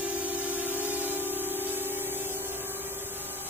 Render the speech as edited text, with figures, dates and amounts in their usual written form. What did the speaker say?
(no speech)